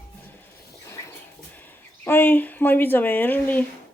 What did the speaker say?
No i moi widzowie, jeżeli